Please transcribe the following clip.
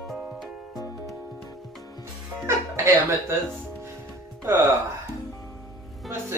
Amethyst. Let's see.